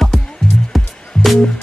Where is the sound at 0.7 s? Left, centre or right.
Centre.